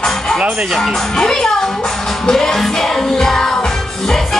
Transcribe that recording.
Claudia Jackie. Here we go. Let's get loud. Let's